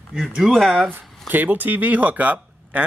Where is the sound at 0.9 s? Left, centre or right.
Right.